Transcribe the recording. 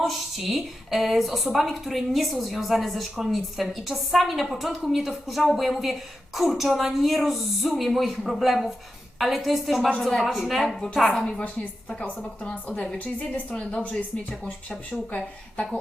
Z osobami, które nie są związane ze szkolnictwem. I czasami na początku mnie to wkurzało, bo ja mówię, kurczę, ona nie rozumie moich problemów, ale to jest też To może bardzo ważne. lepiej, Tak? Bo czasami właśnie jest taka osoba, która nas oderwie. Czyli z jednej strony dobrze jest mieć jakąś psiapsiółkę, taką.